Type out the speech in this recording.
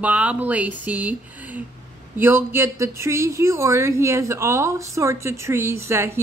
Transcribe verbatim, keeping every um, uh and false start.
Bob Lacey. You'll get the trees you order. He has all sorts of trees that he